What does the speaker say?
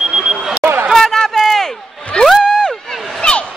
Go on, Abby! Woo!